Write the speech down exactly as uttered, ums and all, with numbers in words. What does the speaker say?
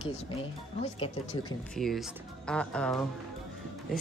Excuse me. I always get the two confused. Uh-oh. This